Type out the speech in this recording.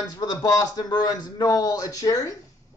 For the Boston Bruins, Noel Acciari.